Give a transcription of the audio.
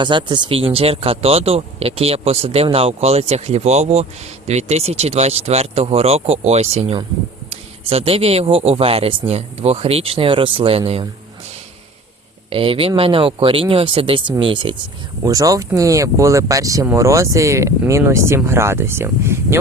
Показати свій інжир катоду, який я посадив на околицях Львову 2024 року осінню. Садив я його у вересні двохрічною рослиною. Він в мене укорінювався десь місяць. У жовтні були перші морози, мінус 7 градусів.